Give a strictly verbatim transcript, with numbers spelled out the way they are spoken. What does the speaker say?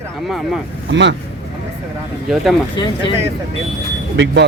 అమ్మ అమ్మ. అమ్మా. జ్యోతమ్మ. Big boss.